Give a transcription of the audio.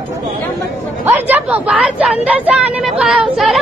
और जब बाहर से अंदर से आने में सारा।